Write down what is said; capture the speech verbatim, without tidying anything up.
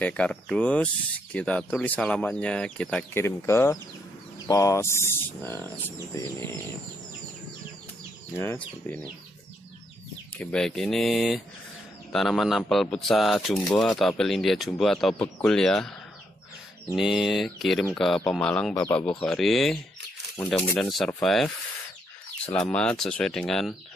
Kardus, kita tulis alamatnya, kita kirim ke pos. Nah, seperti ini. Ya, seperti ini. Oke, baik, ini tanaman apel putsa jumbo atau apel India jumbo atau bekul ya. Ini kirim ke Pemalang Bapak Bukhari. Mudah-mudahan survive, selamat sesuai dengan